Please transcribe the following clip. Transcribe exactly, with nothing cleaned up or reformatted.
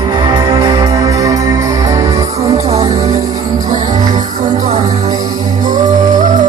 Junto a mí, junto a mí.